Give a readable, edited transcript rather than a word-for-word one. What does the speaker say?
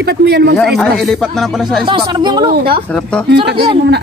Lipat mo yan, Mang, sa Ay, ilipat na lang pala sa ice box. Sarap yung ano. Sarap to. Sarap yan.